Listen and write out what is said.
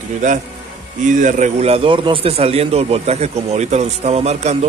Continuidad y del regulador no esté saliendo el voltaje como ahorita nos estaba marcando.